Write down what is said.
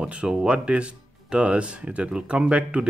So what this does is that we'll come back to